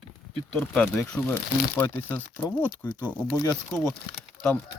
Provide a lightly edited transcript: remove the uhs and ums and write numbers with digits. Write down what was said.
Під торпеду. Якщо ви колупаєтеся з проводкою, то обов'язково там.